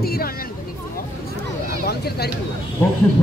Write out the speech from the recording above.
ବକ୍ସିସ।